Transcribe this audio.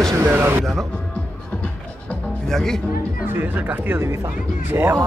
Es el de la Ávila, ¿no? Iñaki. Sí, es el castillo de Ibiza. Se llama.